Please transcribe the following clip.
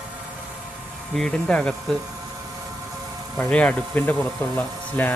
വീടിന്റെ അകത്ത് പഴയ അടുപ്പിന്റെ പുറത്തുള്ള.